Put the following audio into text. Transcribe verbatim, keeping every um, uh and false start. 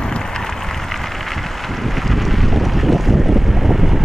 (no speech)